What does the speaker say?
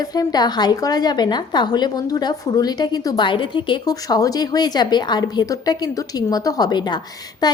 ফ্লেমটা হাই করা যাবে না, তাহলে বন্ধুরা ফুরুলিটা কিন্তু বাইরে থেকে খুব সহজেই হয়ে যাবে আর ভেতরটা কিন্তু ঠিকমতো হবে না। তাই।